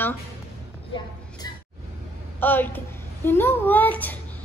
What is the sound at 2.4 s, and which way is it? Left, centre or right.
A child's voice, centre.